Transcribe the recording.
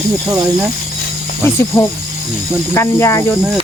ที่เท่าไหร่นะ ที่ 16 วันที่ กันยายน